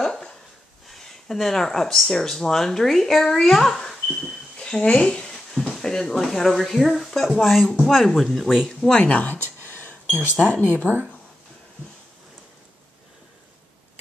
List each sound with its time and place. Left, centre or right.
0.0 s a sound: centre
0.8 s speech: centre
4.6 s a woman's voice: centre
5.3 s speech: centre
8.9 s speech: left
9.6 s a sound: left
10.5 s speech: left